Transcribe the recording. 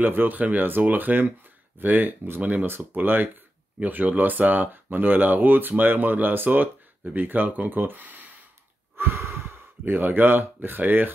ילווה אתכם ויעזור לכם, ומוזמנים לעשות פה לייק, מי שעוד לא עשה מנוי לערוץ, מהר מאוד לעשות, ובעיקר קודם כל להירגע, לחייך.